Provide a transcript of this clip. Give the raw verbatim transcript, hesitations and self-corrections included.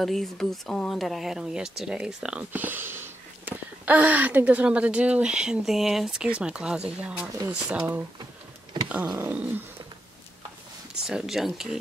These boots on that I had on yesterday, so uh, I think that's what I'm about to do. And then, excuse my closet, y'all, it's so um so junky.